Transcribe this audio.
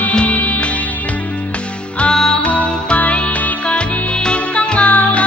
A hong pai ka ding ka ngaklah.